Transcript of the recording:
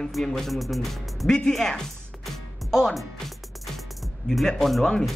MV yang gue tunggu-tunggu, BTS On. Judulnya On doang nih.